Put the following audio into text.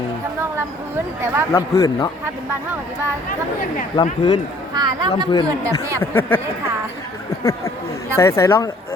ทำนองลำพื้นแต่ว่า ลำพื้นเนาะ ถ้าเป็นบ้านเฮาก็สิว่าลำพื้น ลำพื้น ค่ะลำ ลำพื้น ลำพื้นแบบแนบพื้นไปเลยค่ะ ใส่ลอง